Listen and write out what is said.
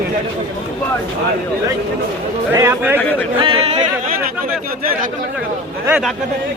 এই ধাক্কা।